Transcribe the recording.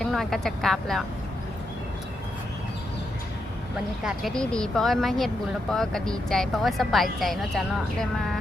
จักหน่อยก็จะกลับแล้ว บรรยากาศก็ดีดีป้าอ้อยมาเฮ็ดบุญแล้วป้าอ้อยก็ดีใจป้าอ้อยสบายใจเนาะจ้ะเนาะได้มา